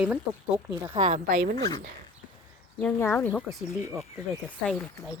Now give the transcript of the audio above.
มันตกๆ นี่ล่ะค่ะ ใบมันนั่นยาวๆ นี่เฮาก็สิลิออกไปไว้ถ้าใส่นี่ใบ